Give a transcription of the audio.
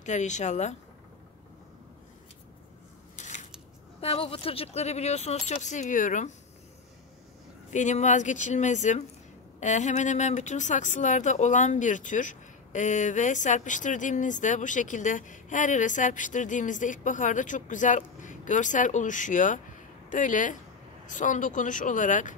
İnşallah. Ben bu pıtırcıkları biliyorsunuz çok seviyorum. Benim vazgeçilmezim. Hemen hemen bütün saksılarda olan bir tür. Ve serpiştirdiğimizde bu şekilde her yere serpiştirdiğimizde ilkbaharda çok güzel görsel oluşuyor. Böyle son dokunuş olarak.